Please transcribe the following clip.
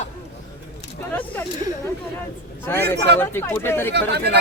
खरंच काहीतरी करा, खरंच. साहेब, याच्यावरती कुठेतरी खरंच.